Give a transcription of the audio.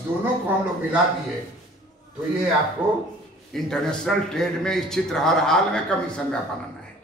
दोनों को हम लोग मिला दिए तो ये आपको इंटरनेशनल ट्रेड में इस चित्र हर हाल में कमीशन में बनाना है।